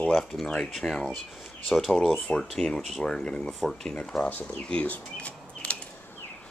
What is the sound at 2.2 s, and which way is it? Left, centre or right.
Speech, centre.